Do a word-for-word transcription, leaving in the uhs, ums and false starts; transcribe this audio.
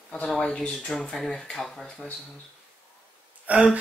I don't know why you'd use a drum for anyway for caliper, I suppose. Um,